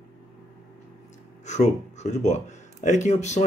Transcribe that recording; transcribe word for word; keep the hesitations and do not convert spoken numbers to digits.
Show, show de bola. Aí aqui em opções,